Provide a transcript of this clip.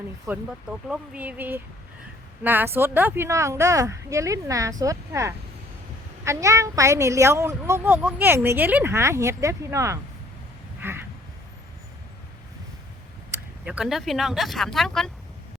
นี่ฝนบ่ตกลมวีวี หนาสดเด้อพี่น้องเด้อยายลิ้นหนาสดค่ะ อันย่างไปนี่เลี้ยวงงงงแงงนี่ยายลิ้นหาเห็ดเด้อพี่น้อง ค่ะ เดี๋ยวก่อนเด้อพี่น้องเด้อขามทางก่อน